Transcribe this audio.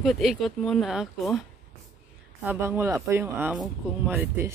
Ikot-ikot muna ako habang wala pa yung amo kong marites.